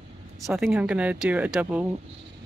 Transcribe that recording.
So I think I'm going to do a double.